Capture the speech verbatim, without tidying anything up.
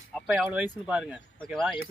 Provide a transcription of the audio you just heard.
அப்போ எவ்வளோ வயசுன்னு பாருங்க, ஓகேவா? எப்படி?